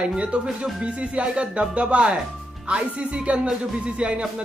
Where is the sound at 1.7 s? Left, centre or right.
Right.